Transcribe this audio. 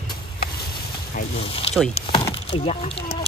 ហើយមួយ ជួយ អាយ៉ា។